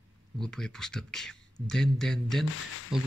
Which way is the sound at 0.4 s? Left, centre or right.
Centre.